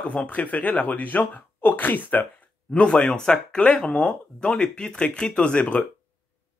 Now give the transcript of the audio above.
Vont préférer la religion au Christ. Nous voyons ça clairement dans l'épître écrite aux Hébreux.